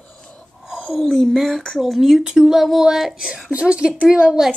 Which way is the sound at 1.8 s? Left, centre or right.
Centre.